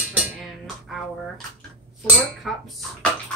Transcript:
Put in our 4 cups.